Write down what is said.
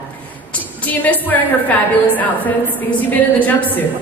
Do you miss wearing her fabulous outfits? Because you've been in the jumpsuit.